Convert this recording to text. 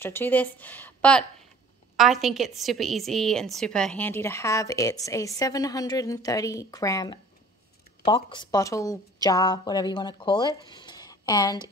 To this, but I think it's super easy and super handy to have. It's a 730 gram box, bottle, jar, whatever you want to call it, and